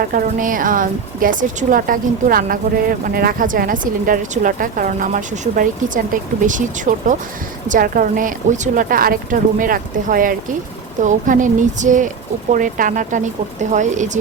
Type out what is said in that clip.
কারণে গ্যাসের চুলাটা কিন্তু রান্নাঘরে মানে রাখা যায় না, সিলিন্ডারের চুলাটা, কারণ আমার শ্বশুরবাড়ির কিচেনটা একটু বেশি ছোট, যার কারণে ওই চুলাটা আরেকটা রুমে রাখতে হয় আর কি। তো ওখানে নিচে উপরে টানাটানি করতে হয়। এই।